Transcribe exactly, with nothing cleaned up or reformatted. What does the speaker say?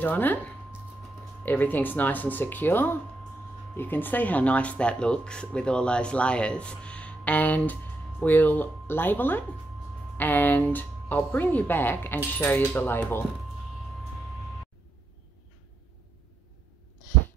On it. Everything's nice and secure. You can see how nice that looks with all those layers. And we'll label it, and I'll bring you back and show you the label.